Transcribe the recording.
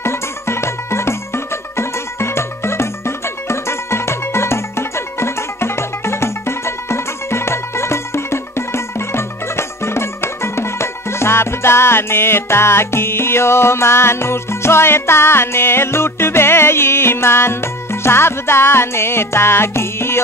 সাবধানে তাকিও মানুষ, শয়তানে লুটবে ইমান। সাবধানে তাকিও।